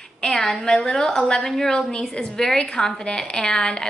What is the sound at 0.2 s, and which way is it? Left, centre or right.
A woman's voice, centre.